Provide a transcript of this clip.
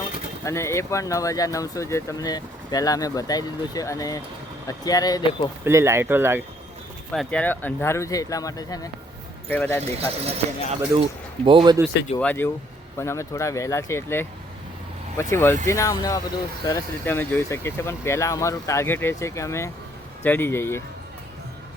અને એ પણ 9900, જે તમને પહેલાં અમે બતાવી દીધું છે. અને અત્યારે દેખો, પેલી લાઇટો લાગે, પણ અત્યારે અંધારું છે એટલા માટે છે ને કંઈ વધારે દેખાતું નથી. અને આ બધું બહુ બધું છે જોવા જેવું, પણ અમે થોડા વહેલા છે એટલે પછી વળતીના અમને આ બધું સરસ રીતે અમે જોઈ શકીએ છીએ. પણ પહેલાં અમારું ટાર્ગેટ એ છે કે અમે ચડી જઈએ.